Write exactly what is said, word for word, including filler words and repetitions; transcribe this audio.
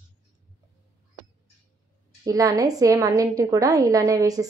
ఇలానే సేమ్ అన్నింటినీ కూడా ఇలానే వేసేసుకోవాలి.